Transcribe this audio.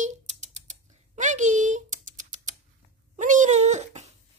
Maggie. Maniru.